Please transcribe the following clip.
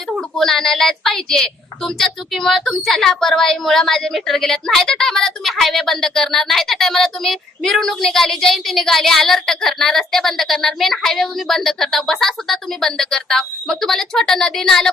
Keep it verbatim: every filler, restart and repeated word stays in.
हुडकून आणायलाच पाहिजे. तुमच्या चुकीमुळे, तुमच्या लापरवाहीमुळे माझे मिस्टर गेलेत. नाही त्या टायमाला तुम्ही हायवे बंद करणार, नाही त्या टायमाला तुम्ही मिरवणूक निघाली, जयंती निघाली, अलर्ट करणार, रस्ते बंद करणार, मेन हायवे तुम्ही बंद करता, बसा सुद्धा तुम्ही बंद करता. मग तुम्हाला छोटं नदी नालं.